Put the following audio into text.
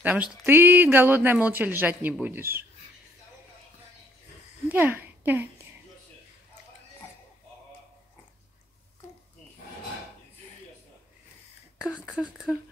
Потому что ты голодная молча лежать не будешь. Да, да. Как.